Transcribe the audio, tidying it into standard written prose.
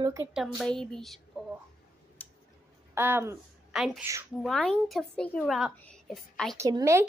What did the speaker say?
Look at them babies. Oh. I'm trying to figure out if I can make